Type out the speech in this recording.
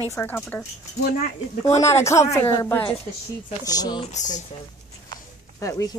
For a comforter. Well, not the Well, not a comforter's fine, but for comforter, but just the sheets, that's a little expensive. But we can.